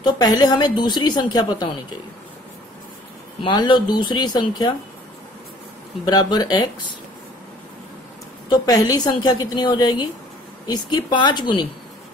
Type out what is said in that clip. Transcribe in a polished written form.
तो पहले हमें दूसरी संख्या पता होनी चाहिए। मान लो दूसरी संख्या बराबर x, तो पहली संख्या कितनी हो जाएगी, इसकी 5 गुनी।